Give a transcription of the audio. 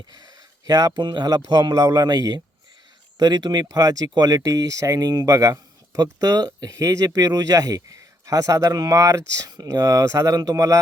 ह्या आपण ह्याला फॉर्म लावला नाही आहे, तरी तुम्ही फळाची क्वालिटी, शायनिंग बघा. फक्त हे जे पेरू जे आहे हा साधारण मार्च, साधारण तुम्हाला.